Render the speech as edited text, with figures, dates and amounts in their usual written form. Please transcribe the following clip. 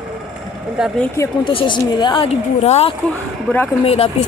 Ainda bem que aconteceu esse milagre, buraco, buraco no meio da pista.